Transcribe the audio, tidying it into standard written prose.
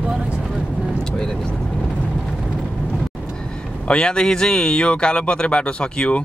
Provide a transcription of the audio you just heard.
अब यहाँदेखि चाहिँ यो कालोपत्रे बाटो सकियो।